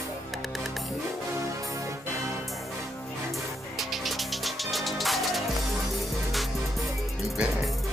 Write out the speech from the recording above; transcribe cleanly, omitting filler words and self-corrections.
You back.